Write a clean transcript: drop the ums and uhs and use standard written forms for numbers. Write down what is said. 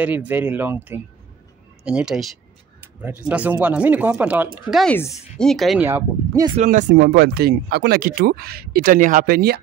Very very long thing yenye itaisha. Mtasumbuana. Mimi niko hapa guys, nyinyi kaeni hapo. Mimi as long as nimwambia one thing, hakuna kitu itani happen.